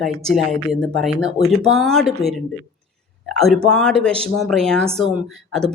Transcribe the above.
കഴിച്ചിലായത് എന്ന് പറയുന്ന ഒരുപാട് പേരുണ്ട്. ഒരുപാട് വിഷമവും പ്രയാസവും. അത്.